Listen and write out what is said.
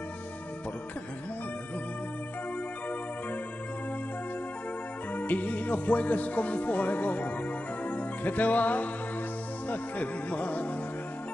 Porque me muero. Y no juegues con fuego, que te vas a quemar.